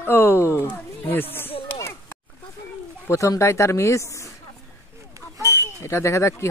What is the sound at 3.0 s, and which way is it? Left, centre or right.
Speech, left.